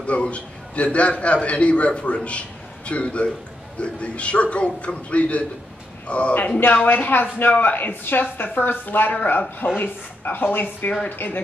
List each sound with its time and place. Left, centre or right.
0.0 s a man's voice: left